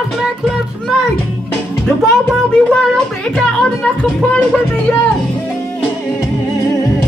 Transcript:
Man Club tonight. The bar will be wide open. If y'all old enough to party with me, yeah.